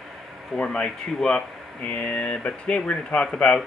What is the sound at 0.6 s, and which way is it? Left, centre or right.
Speech, centre.